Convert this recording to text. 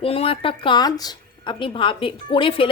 কোনো একটা কাজ আপনি ভাবে করে ফেলে।